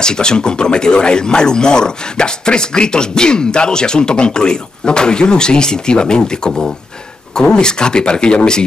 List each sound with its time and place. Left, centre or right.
0.0 s speech: centre